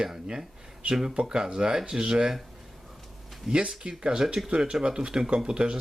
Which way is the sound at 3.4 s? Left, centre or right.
Centre.